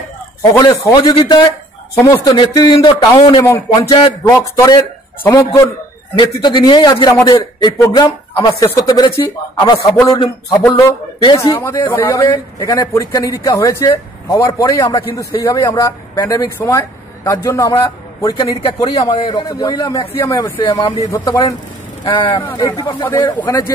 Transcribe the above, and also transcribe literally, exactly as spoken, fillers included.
সকলের সহযোগিতায় সমস্ত নেতৃবৃন্দ টাউন এবং পঞ্চায়েত ব্লক স্তরের সমগ্র নেতৃত্বকে নিয়েই আজকের আমাদের এই প্রোগ্রাম আমরা শেষ করতে পেরেছি, আমরা সাফল্য সাফল্য পেয়েছি। আমাদের সেইভাবে এখানে পরীক্ষা নিরীক্ষা হয়েছে, হওয়ার পরেই আমরা কিন্তু সেইভাবেই আমরা প্যান্ডেমিক সময় তার জন্য আমরা পরীক্ষা নিরীক্ষা করেই আমাদের রক্ত মহিলা ম্যাক্সিমাম আপনি ধরতে পারেন এইটি পার্সেন্ট ওখানে যে।